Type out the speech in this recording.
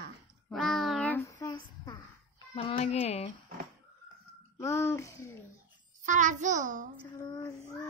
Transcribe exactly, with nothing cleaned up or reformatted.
Larvesta. Mana lagi? Monkey. Salazo. Salazo.